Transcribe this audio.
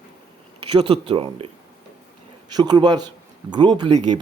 চতুর্থ রাউন্ডে। শুক্রবার গ্রুপ লিগে।